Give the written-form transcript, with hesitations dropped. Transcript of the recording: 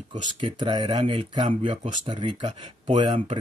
Que traerán el cambio a Costa Rica puedan.